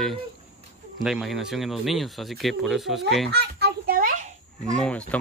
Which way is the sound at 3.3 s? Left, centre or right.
Right.